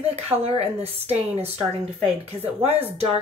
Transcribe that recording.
The color and the stain is starting to fade because it was dark.